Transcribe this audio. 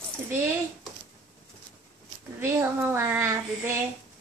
B B，B B 好冇啊？B B。